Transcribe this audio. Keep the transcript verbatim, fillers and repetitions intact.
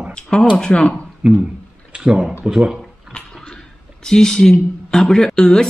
好好吃啊！嗯，是啊，不错。鸡心啊，不是鹅。